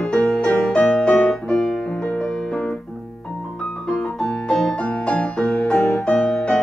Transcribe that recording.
(no speech)